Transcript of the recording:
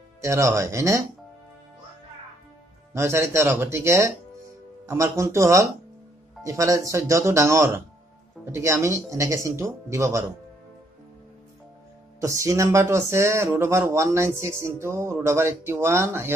13 হয়, হয়নে? 9 4 13। গতিকে আমাৰ কোনটো হ'ল? ইফালে 14টো ডাঙৰ, গতিকে আমি এনেকৈ চিনটো দিব পাৰোঁ। তো চি নাম্বাৰটো আছে root over 196 into root over 81।